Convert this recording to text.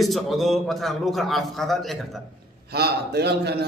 Socdo mataqaan lagu kala calaf qaadaa dhici karta. Ha, dagaalkan.